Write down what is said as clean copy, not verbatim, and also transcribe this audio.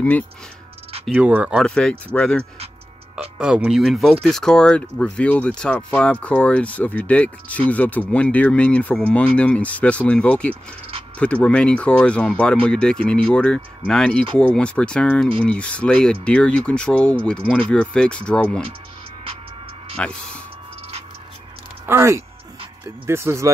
Your artifact, rather. When you invoke this card, reveal the top 5 cards of your deck. Choose up to 1 deer minion from among them and special invoke it. Put the remaining cards on bottom of your deck in any order. 9 Ichor once per turn. When you slay a deer you control with one of your effects, draw 1. Nice. Alright. This looks like